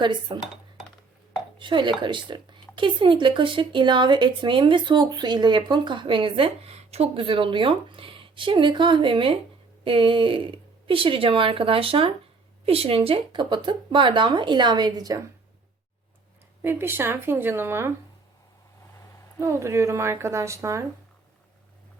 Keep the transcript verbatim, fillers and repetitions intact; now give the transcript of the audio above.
Karışsın. Şöyle karıştırın. Kesinlikle kaşık ilave etmeyin ve soğuk su ile yapın kahvenizi. Çok güzel oluyor. Şimdi kahvemi e, pişireceğim arkadaşlar. Pişirince kapatıp bardağıma ilave edeceğim. Ve pişen fincanımı dolduruyorum arkadaşlar.